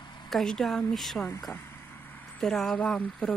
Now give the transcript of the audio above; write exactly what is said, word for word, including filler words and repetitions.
Každá myšlenka, která vám projde.